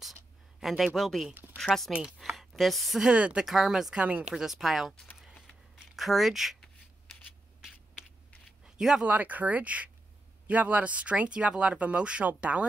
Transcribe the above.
And they will be. Trust me. This, the karma's coming for this pile. Courage. You have a lot of courage. You have a lot of strength. You have a lot of emotional balance.